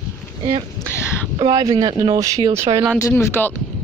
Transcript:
Yep. Arriving at the North Shields Ferry Landing, we've got